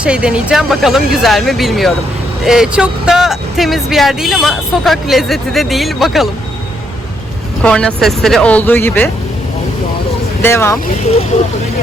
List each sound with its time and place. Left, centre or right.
0.0 s speech: centre
7.6 s speech: centre
10.4 s speech: centre
11.0 s speech: centre